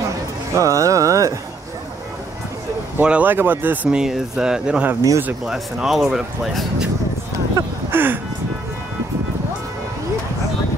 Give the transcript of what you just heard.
Alright, alright. What I like about this meet is that they don't have music blasting all over the place.